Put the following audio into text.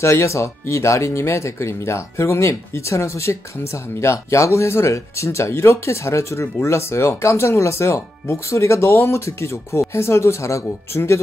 자, 이어서 이나리님의 댓글입니다. 별곰님, 이찬원 소식 감사합니다. 야구 해설을 진짜 이렇게 잘할 줄을 몰랐어요. 깜짝 놀랐어요. 목소리가 너무 듣기 좋고 해설도 잘하고 중계도